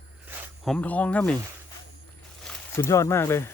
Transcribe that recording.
หอมทองครับนี่ สุดยอดมากเลย